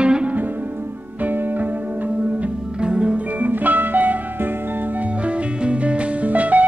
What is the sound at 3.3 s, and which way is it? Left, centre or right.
Music, right.